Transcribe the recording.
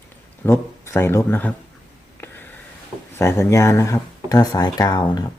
ลบใส่ลบนะครับ สายสัญญาณนะครับ ถ้าสายกาวนะครับ